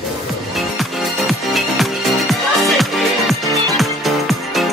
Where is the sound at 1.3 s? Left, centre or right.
Centre.